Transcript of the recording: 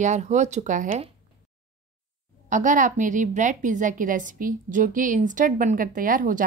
तैयार हो चुका है। अगर आप मेरी ब्रेड पिज़्ज़ा की रेसिपी जो कि इंस्टेंट बनकर तैयार हो जाती।